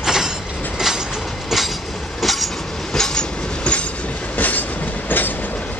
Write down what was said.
(no speech)